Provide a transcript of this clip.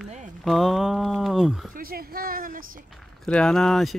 네. 조심 하나씩. 그래, 하나씩.